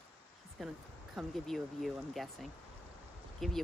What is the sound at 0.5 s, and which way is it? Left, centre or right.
Speech, centre.